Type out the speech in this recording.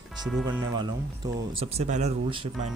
शुरू करने वाला हूँ। तो सबसे पहला rule strip mining.